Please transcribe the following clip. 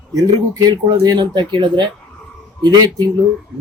ಎಲ್ರಿಗೂ ಕೇಳ್ಕೊಳ್ಳೋದು ಏನಂತ ಕೇಳಿದ್ರೆ, ಇದೇ ತಿಂಗಳು.